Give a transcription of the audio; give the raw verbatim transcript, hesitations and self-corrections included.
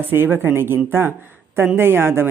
ಸೇವಕನಿಗಿಂತ ತಂದೆಯಾದವನಿಗೆ.